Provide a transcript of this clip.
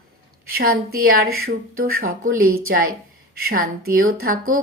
শান্তি আর সুখ তো সকলেই চায়, শান্তিও থাকুক।